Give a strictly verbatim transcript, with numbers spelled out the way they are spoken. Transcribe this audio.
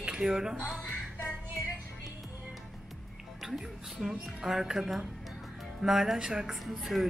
Bekliyorum. Duyuyor musunuz arkadan? Nalan şarkısını söylüyor.